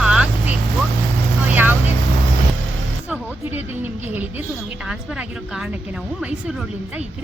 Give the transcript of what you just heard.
ಆಗಬೇಕು ಯಾವುದೇ. ಸೊ ಹೋದ ವಿಡಿಯೋದಲ್ಲಿ ನಿಮಗೆ ಹೇಳಿದ್ದೆ, ಸೊ ನಮಗೆ ಟ್ರಾನ್ಸ್ಫರ್ ಆಗಿರೋ ಕಾರಣಕ್ಕೆ ನಾವು ಮೈಸೂರು ರೋಡ್ಲಿಂದ ಈ ಕಡೆ.